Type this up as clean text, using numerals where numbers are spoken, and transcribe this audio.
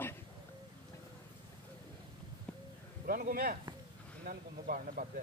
पूरा न घूमे, इन्ना न घूमो, बाहर ने बात।